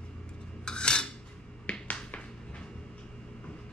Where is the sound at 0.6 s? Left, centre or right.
Left.